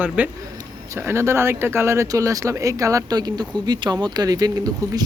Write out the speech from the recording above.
পারবেন। আচ্ছা, এনাদের আরেকটা কালারে চলে আসলাম। এই কালারটাও কিন্তু খুবই চমৎকার, ইভেন কিন্তু খুবই।